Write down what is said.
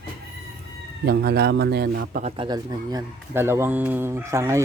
Yung halaman na yan, napakatagal na yan. Dalawang sangay.